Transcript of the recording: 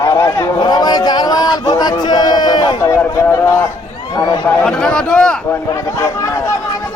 बरोबर आहे, चार वाल बहुत अच्छे. खेळाडू आणि बाहेर पॉईंट घेण्याचा प्रयत्न.